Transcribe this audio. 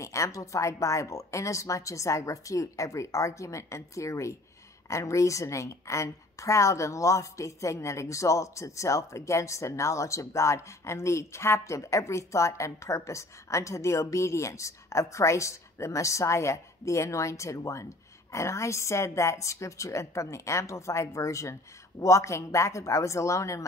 The Amplified Bible, inasmuch as I refute every argument and theory and reasoning and proud and lofty thing that exalts itself against the knowledge of God, and lead captive every thought and purpose unto the obedience of Christ the Messiah, the Anointed One. And I said that scripture from the Amplified Version, walking back. I was alone in